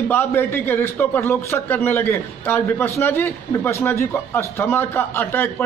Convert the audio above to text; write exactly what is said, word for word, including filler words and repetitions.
बाप बेटी के रिश्तों पर लोग शक करने लगे। आज विपश्यना जी विपश्यना जी को अस्थमा का अटैक।